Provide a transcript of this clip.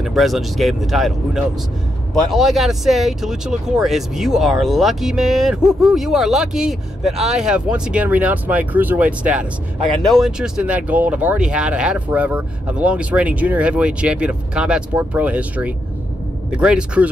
And Breslin just gave him the title. Who knows? But all I got to say to Lucha Locura is you are lucky, man. Woo-hoo, you are lucky that I have once again renounced my cruiserweight status. I got no interest in that gold. I've already had it. I had it forever. I'm the longest reigning junior heavyweight champion of Combat Sport Pro history. The greatest cruiser.